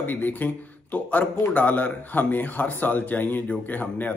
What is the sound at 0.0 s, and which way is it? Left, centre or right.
A man's voice, left.